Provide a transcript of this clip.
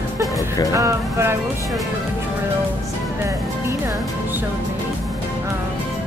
Okay. But I will show you a drill that Bina showed me.